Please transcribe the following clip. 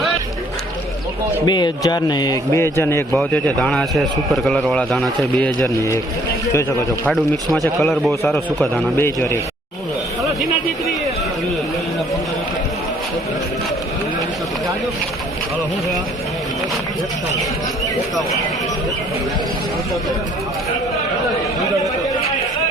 2001, 2001 ભાવ થયો છે. ધાણા છે, સુપર કલરવાળા ધાણા છે, 2001. જોઈ શકો છો, ફાડું મિક્સમાં છે, કલર બહુ સારો, સૂકા ધાણા, 2001.